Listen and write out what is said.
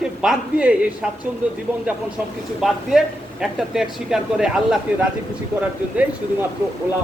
বাদ দিয়ে, এই স্বাচ্ছন্দ্য জীবনযাপন সবকিছু বাদ দিয়ে একটা ত্যাগ স্বীকার করে আল্লাহকে রাজি খুশি করার জন্য শুধুমাত্র ওলা।